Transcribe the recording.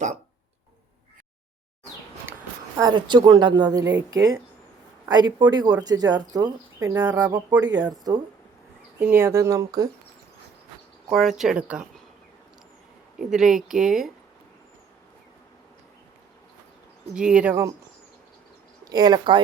അരച്ചു കൊണ്ടുവന്നതിലേക്ക് അരിപ്പൊടി കുറച്ച് ചേർത്തു, പിന്നെ റവപ്പൊടി ചേർത്തു. ഇനി അത് നമുക്ക് കുഴച്ചെടുക്കാം. ഇതിലേക്ക് ജീരകം, ഏലക്കായ.